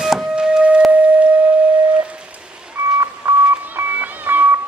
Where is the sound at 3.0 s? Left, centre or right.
Right.